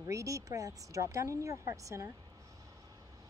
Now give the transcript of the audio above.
3 deep breaths. Drop down into your heart center.